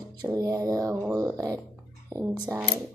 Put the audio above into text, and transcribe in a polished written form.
Actually had a hole inside.